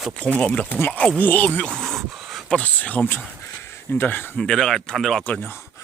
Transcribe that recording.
또 봄 옵니다. 봄. 아우, 우와, 빠졌어요. 엄청. 이제 다 내려왔거든요.